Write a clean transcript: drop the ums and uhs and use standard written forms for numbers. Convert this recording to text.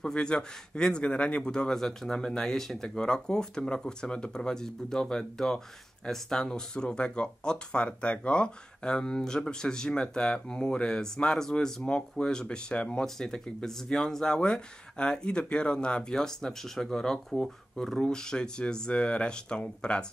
Powiedział, więc generalnie budowę zaczynamy na jesień tego roku. W tym roku chcemy doprowadzić budowę do stanu surowego, otwartego, żeby przez zimę te mury zmarzły, zmokły, żeby się mocniej tak jakby związały i dopiero na wiosnę przyszłego roku ruszyć z resztą prac.